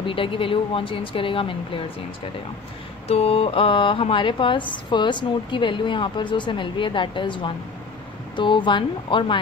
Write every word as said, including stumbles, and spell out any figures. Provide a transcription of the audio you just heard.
Beta की value कौन change करेगा? मिन प्लेयर चेंज करेगा। तो आ, हमारे पास फर्स्ट नोड की वैल्यू यहाँ पर जो से मिल रही है, that is one. तो वन और।